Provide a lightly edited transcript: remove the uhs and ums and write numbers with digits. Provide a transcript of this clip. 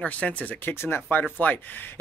Our senses. It kicks in that fight or flight.